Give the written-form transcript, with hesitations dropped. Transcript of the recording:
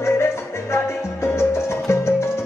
Eres de Cali.